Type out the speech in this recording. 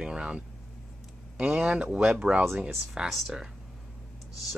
Around, and web browsing is faster.